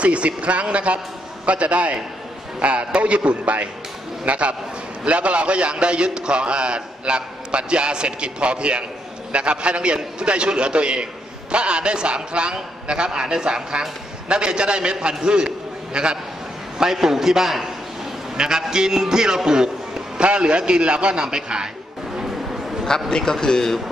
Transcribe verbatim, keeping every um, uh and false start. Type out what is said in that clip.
สี่สิบ ครั้งนะครับ ก็จะได้ โต๊ะญี่ปุ่นไป นะครับ แล้วก็เราก็ยังได้ยึดของหลักปรัชญาเศรษฐกิจพอเพียงนะครับ ให้นักเรียนได้ช่วยเหลือตัวเอง ถ้าอ่านได้สามครั้งนะครับ อ่านได้สามครั้ง นักเรียนจะได้เม็ดพันธุ์พืชนะครับ ไปปลูกที่บ้าน นะครับ กินที่เราปลูก ถ้าเหลือกินเราก็นำไปขาย ครับนี่ก็คือ